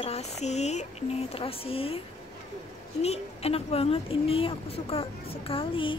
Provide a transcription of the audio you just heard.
Terasi, ini terasi. Ini enak banget, ini aku suka sekali.